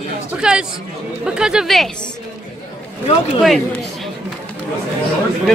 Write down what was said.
Because of this. Wait a minute.